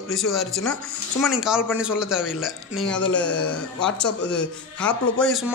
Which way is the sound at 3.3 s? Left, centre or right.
Left.